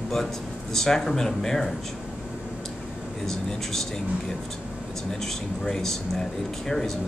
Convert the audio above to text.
But the sacrament of marriage is an interesting gift. It's an interesting grace in that it carries with